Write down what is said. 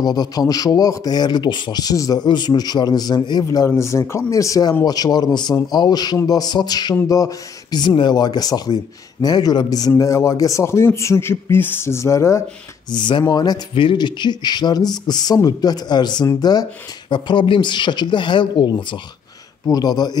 Da tanış olaq. Dəyərli dostlar, siz də öz mülklərinizin, evlərinizin, kommersiya əmlaklarınızın alışında, satışında bizimlə əlaqə saxlayın. Nəyə görə bizimlə əlaqə saxlayın? Çünki biz sizlərə zəmanət veririk ki, işləriniz qısa müddət ərzində və problemsiz şəkildə həll olunacaq. Burada da.